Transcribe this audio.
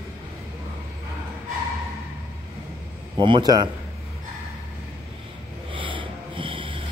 One more time.